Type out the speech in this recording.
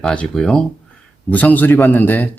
빠지고요. 무상수리 받는데.